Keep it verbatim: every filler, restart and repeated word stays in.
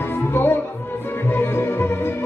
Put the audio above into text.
Pistolas que se quieren.